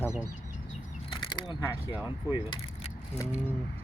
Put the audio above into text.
ครับผม โอ้มันหาเขียวมันปุ้ยปะ อืม